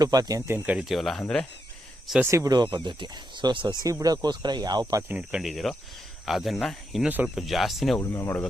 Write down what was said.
ಪಾತಿ ಅಂತ ಏನು ಕರಿತೀವಲ್ಲ, ಅಂದರೆ ಸಸಿ ಬಿಡುವ ಪದ್ಧತಿ. ಸೊ ಸಸಿ ಬಿಡೋಕ್ಕೋಸ್ಕರ ಯಾವ ಪಾತಿನ ಇಟ್ಕೊಂಡಿದ್ದೀರೋ ಅದನ್ನು ಇನ್ನೂ ಸ್ವಲ್ಪ ಜಾಸ್ತಿನೇ ಉಳುಮೆ ಮಾಡಬೇಕು.